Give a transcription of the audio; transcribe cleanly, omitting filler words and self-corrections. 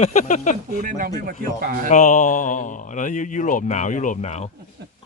ท่านปูแนะนำให้มาเที่ยวป่า อ๋อตอนนั้นยุโรปหนาวยุโรปหนาว